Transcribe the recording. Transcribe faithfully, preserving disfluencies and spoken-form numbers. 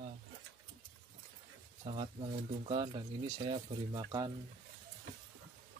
Sangat menguntungkan. Dan ini saya beri makan.